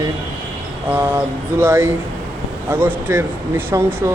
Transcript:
জুলাই আগস্টের নৃশংস।